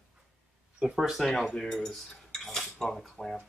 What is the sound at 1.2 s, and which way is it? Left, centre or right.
Speech, centre.